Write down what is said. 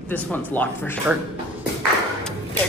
This one's locked for sure. There.